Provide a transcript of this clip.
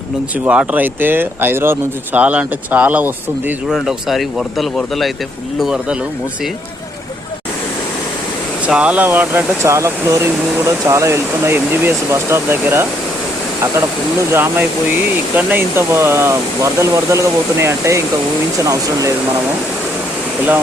నుంచి వాటర్ అయితే హైదరాబాద్ నుంచి చాలా అంటే చాలా వస్తుంది. చూడండి ఒకసారి, వరదలు వరదలు అయితే ఫుల్ వరదలు మూసి చాలా వాటర్ అంటే చాలా ఫ్లోరింగ్ కూడా చాలా వెళ్తున్నాయి. MGBS bus stop దగ్గర అక్కడ ఫుల్ జామ్ అయిపోయి ఇక్కడనే ఇంత వరదలు వరదలుగా పోతున్నాయి అంటే ఇంకా ఊహించని అవసరం లేదు మనము. ఇలా.